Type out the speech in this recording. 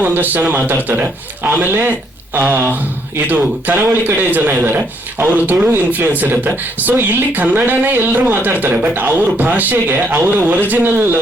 ಒಂದಷ್ಟು ಜನ ಮಾತಾಡ್ತಾರೆ. ಆಮೇಲೆ ಇದು ಕರಾವಳಿ ಕಡೆ ಜನ ಇದ್ದಾರೆ, ಅವರು ತುಳು ಇನ್ಫ್ಲೂಯೆನ್ಸ್ ಇರುತ್ತೆ. ಸೊ ಇಲ್ಲಿ ಕನ್ನಡನೇ ಎಲ್ಲರೂ ಮಾತಾಡ್ತಾರೆ, ಬಟ್ ಅವ್ರ ಭಾಷೆಗೆ ಅವರ ಒರಿಜಿನಲ್.